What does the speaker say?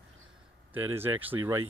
That is actually right